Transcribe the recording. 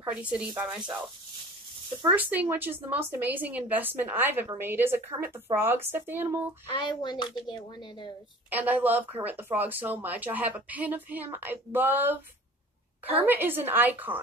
Party City by myself. The first thing, which is the most amazing investment I've ever made, is a Kermit the Frog stuffed animal. I wanted to get one of those. And I love Kermit the Frog so much. I have a pin of him. I love... Kermit is an icon.